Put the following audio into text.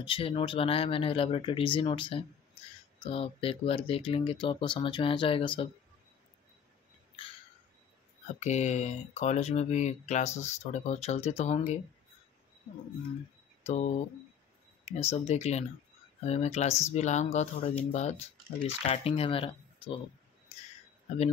अच्छे नोट्स बनाए मैंने, elaborated easy notes हैं, तो आप एक बार देख लेंगे तो आपको समझ में आ जाएगा सब। आपके कॉलेज में भी क्लासेस थोड़े बहुत चलते तो होंगे, तो ये सब देख लेना। अभी मैं क्लासेस भी लाऊंगा थोड़े दिन बाद, अभी स्टार्टिंग है मेरा, तो अभी।